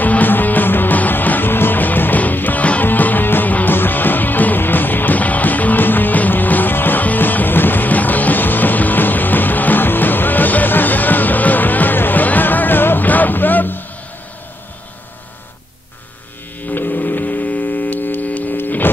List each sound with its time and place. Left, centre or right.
0.0 s music: left
16.6 s hum: left